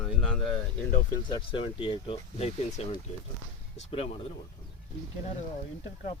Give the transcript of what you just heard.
ಇಲ್ಲಾಂದರೆ Indofil set 78, ಡೈಥಿನ್ 78 spray ಮಾಡಿದ್ರೆ ಹೊರ್ಟೋಗುತ್ತೆ. ಇದಕ್ಕೇನಾದ್ರು inter crop.